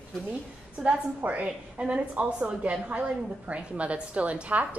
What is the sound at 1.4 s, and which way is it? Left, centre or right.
A woman's voice, centre.